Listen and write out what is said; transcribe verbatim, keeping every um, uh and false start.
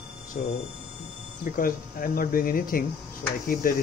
So because I'm not doing anything, so I keep the